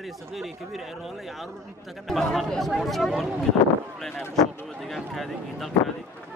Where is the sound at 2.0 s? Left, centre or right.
Centre.